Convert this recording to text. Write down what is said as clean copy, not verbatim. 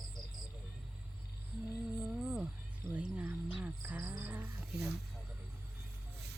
โอ้สวยงามมากค่ะพี่น้อง